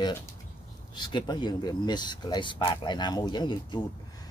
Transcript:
Skip យើងវា miss កន្លែង spark កន្លែងណាមួយអញ្ចឹងយើងជូត។